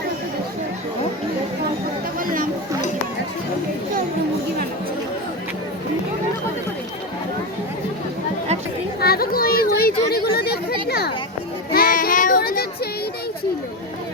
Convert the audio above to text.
বললাম মুরগি বানাচ্ছে। আমাকে ওই চুড়িগুলো দেখছেন না? হ্যাঁ, ধরে যাচ্ছে, এইটাই ছিল।